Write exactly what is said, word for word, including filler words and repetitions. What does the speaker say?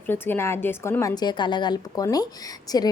Fruits గిన్నె add చేసుకొని మంచిగా కలగలుపుకొని.